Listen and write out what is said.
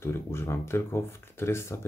Który używam tylko w 400.